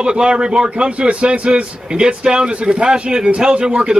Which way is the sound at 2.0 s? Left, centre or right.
Right.